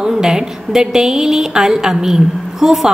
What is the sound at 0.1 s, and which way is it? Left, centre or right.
A woman's voice, centre.